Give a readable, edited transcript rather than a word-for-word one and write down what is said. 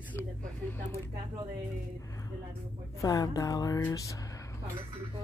$5.